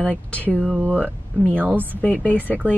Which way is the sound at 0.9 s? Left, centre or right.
Right.